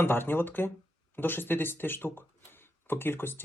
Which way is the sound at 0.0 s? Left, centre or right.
Left.